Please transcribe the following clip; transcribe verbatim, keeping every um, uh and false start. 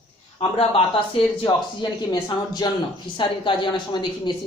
আমরা বাতাসের যে অক্সিজেনকে মেশানোর জন্য ফিশারির কাজে অনেক সময় দেখি মেশিন।